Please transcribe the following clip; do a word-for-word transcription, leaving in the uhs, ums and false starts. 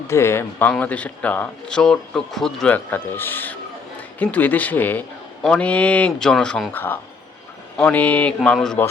মধ্যে বাংলাদেশ একটা ছোট্ট ক্ষুদ্র একটা দেশ, কিন্তু এদেশে অনেক জনসংখ্যা, অনেক মানুষ।